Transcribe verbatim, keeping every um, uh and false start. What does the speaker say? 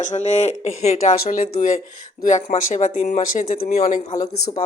আসলে এটা আসলে দুই দুই এক মাসে বা তিন মাসে যে তুমি অনেক ভালো কিছু পাবে।